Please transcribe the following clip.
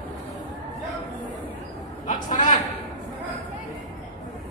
Laksanakan.